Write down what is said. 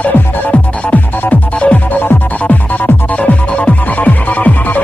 (no speech)